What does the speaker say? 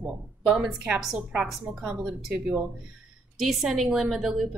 Bowman's capsule, proximal convoluted tubule, descending limb of the loop